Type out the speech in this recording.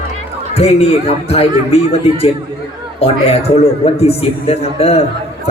เพลงนี้ครับไทย MV วันที่ 7 on air ทั่วโลกวันที่ 10นะครับเด้อ